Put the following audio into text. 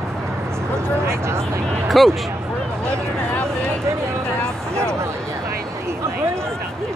Coach.